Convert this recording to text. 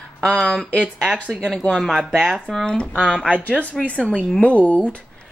It's actually gonna go in my bathroom. I just recently moved.